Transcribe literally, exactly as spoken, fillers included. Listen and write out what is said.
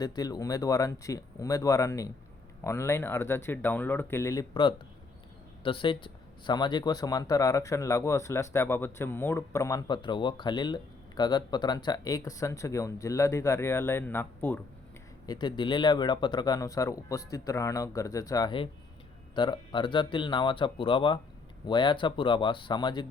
यादीतील उमेदवारांची उमेदवारांनी ऑनलाईन अर्जाची डाउनलोड केलेली प्रत तसेच सामाजिक व समांतर आरक्षण लागू असल्यास त्याबाबतचे मूळ प्रमाणपत्र व खालील कागदपत्रांचा एक संच घेऊन जिल्हाधिकारी कार्यालय नागपूर येथे दिलेल्या वेळापत्रकानुसार उपस्थित राहणं गरजेचं आहे. तर अर्जातील नावाचा पुरावा, वयाचा पुरावा, सामाजिक.